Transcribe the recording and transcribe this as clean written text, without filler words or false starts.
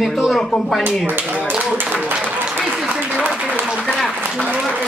De todos los compañeros. Ese es el debate democrático, un debate.